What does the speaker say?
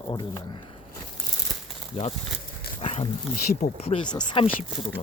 올해는 약 한 25%에서 30%는.